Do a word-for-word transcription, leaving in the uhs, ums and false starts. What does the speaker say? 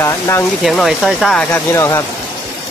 นั่งอยู่เถียงหน่อยซ้อยซ่าครับพี่น้องครับ